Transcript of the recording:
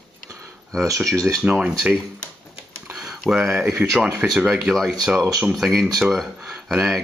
such as this 90, where if you're trying to fit a regulator or something into an air